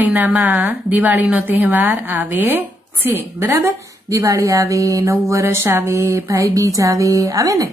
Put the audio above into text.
મહિનામાં દિવાળીનો તહેવાર આવે છે, બરાબર? દિવાળી આવે, નવું વર્ષ આવે, ભાઈ બીજ આવે, આવે ને?